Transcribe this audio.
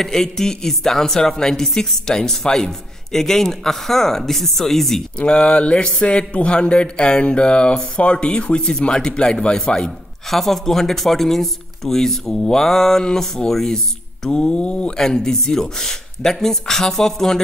280 is the answer of 96 times 5. Again, aha, this is so easy. Let's say 240, which is multiplied by 5. Half of 240 means 2 is 1, 4 is 2, and this 0. That means half of 200.